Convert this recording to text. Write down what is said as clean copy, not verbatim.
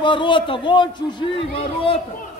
Ворота, вон чужие ворота.